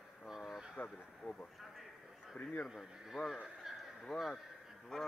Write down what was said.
В кадре оба. Примерно 2, 2, 2.